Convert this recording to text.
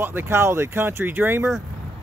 What they call the Country Dreamer.